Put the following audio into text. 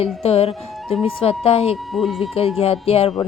तर तुम्ही स्वतः एक फूल विकत घ्या, ते अर्पण.